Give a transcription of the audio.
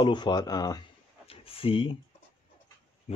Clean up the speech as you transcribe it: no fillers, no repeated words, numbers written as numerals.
Follow for C.